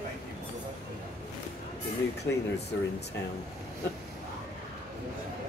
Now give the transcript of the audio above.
The new cleaners are in town.